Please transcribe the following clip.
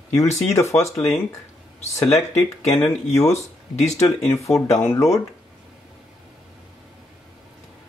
You will see the first link, select it, Canon EOS Digital Info Download.